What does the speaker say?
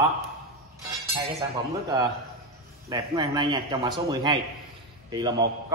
Đó, hai cái sản phẩm rất là đẹp ngày hôm nay nha. Trong mã số 12 thì là một.